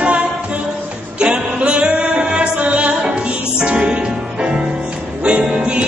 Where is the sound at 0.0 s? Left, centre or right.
Right.